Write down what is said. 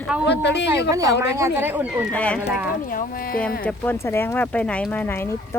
ลอตเตอรี่อยู่กระเป๋าเลย จะได้อุ่นๆตลอดเวลา ข้าวเหนียวมา เตรียมจะปล้นแสดงว่าไปไหนมาไหนนี่